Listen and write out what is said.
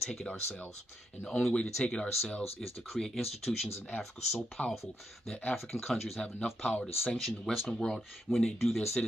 Take it ourselves. And the only way to take it ourselves is to create institutions in Africa so powerful that African countries have enough power to sanction the Western world when they do their citizens.